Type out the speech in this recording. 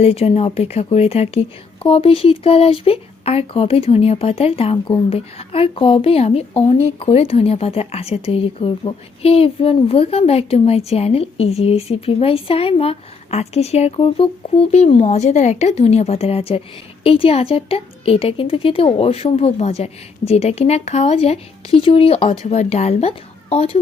জন্য অপেক্ষা করে থাকি, কবে শীতকাল আসবে আর কবে ধনিয়া পাতার দাম কমবে আর কবে আমি অনেক করে ধনিয়া পাতার আচার তৈরি করব। Hey everyone, welcome back to my channel Easy Recipe by Saima. আজকে শেয়ার করব খুবই মজাদার একটা ধনিয়া পাতার আচার। এই যে আচারটা, এটা কিন্তু খেতে অসম্ভব মজার, যেটা কিনা খাওয়া যায় খিচুড়ি অথবা ডাল ভাত অথবা।